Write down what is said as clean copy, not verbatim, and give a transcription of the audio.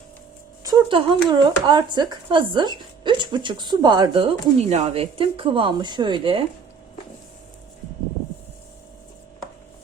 Turta hamuru artık hazır. 3,5 su bardağı un ilave ettim. Kıvamı şöyle.